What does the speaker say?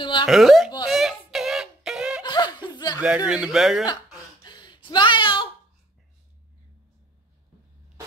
Zachary in the background. Smile.